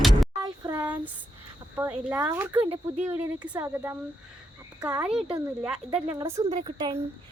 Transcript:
Hi friends, അപ്പോൾ എല്ലാവർക്കും എന്റെ പുതിയ വീഡിയോയിലേക്ക് സ്വാഗതം. അപ്പോൾ കാര്യമായിട്ടൊന്നുമില്ല, ഇതാണ് ഞങ്ങളുടെ സുന്ദരക്കുട്ടൻ.